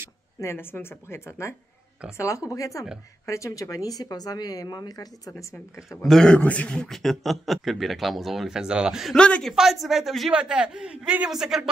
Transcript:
Ne, ne smem se pohecati, ne? Kaj? Se lahko pohecam? Ja. Rečem, če pa nisi, pa vzemi mami kartico, ne smem, ker te bo. Ne, ko si fuknjena. Ker bi reklamo za OnlyFans delala. Ludeki, fajn se imejte, uživajte, vidimo se kar.